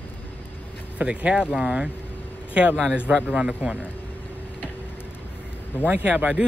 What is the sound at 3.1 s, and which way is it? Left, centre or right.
Speech, right.